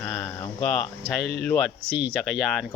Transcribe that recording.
ผมก็ใช้ลวดซี่จักรยาน